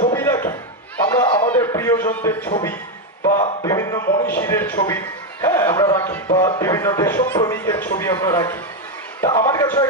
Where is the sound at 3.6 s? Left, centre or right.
Centre.